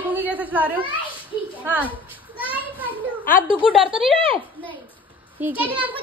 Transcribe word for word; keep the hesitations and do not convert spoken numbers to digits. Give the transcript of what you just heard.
कैसे चला रहे हो? हाँ, आप डुगू डर तो नहीं रहे? नहीं। ठीक है।